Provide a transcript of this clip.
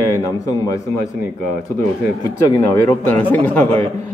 남성 말씀하시니까 저도 요새 부쩍이나 외롭다는 생각을.